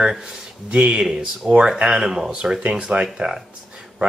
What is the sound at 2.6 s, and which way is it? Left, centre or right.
Speech, right.